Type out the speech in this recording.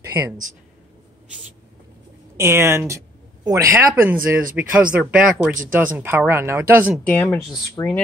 pins. And what happens is, because they're backwards, it doesn't power on. Now, it doesn't damage the screen.